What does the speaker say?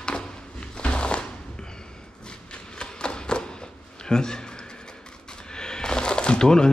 فهمت؟ الدور.